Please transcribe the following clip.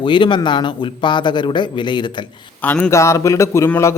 ഉയരുമെന്നാണ് ഉൽപ്പാദകരുടെ വിലയിരുത്തൽ. അൺഗാർബിൾഡ് കുരുമുളക്.